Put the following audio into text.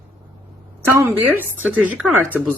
Tam bir strateji kartı bu.